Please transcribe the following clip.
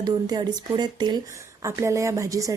2 ते 2.5 पोळ्या तेल आपल्याला या भाजीसाठी.